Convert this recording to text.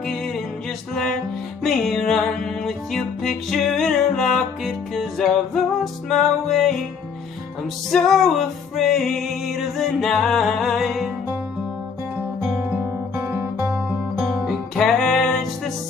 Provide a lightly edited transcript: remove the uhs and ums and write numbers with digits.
And just let me run with your picture in a locket, 'cause I've lost my way. I'm so afraid of the night. And catch the